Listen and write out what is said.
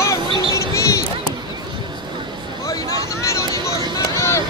Where are you gonna be? Oh, you're not in the middle anymore, remember?